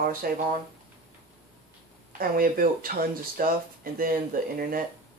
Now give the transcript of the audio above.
Autosave on, and we had built tons of stuff, and then the internet.